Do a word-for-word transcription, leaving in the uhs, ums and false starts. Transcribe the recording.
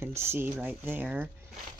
Can see right there.